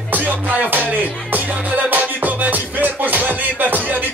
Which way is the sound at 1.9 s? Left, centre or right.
Right.